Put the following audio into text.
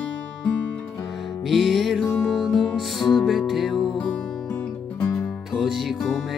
見えるものすべてを閉じ込め。